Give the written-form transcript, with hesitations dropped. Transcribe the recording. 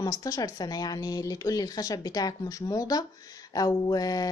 15 سنة. يعني اللي تقولي الخشب بتاعك مش موضة أو.